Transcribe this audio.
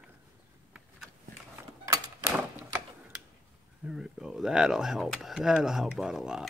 There we go. That'll help. That'll help out a lot.